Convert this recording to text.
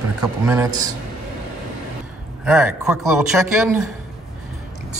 In a couple minutes. All right, quick little check-in. It's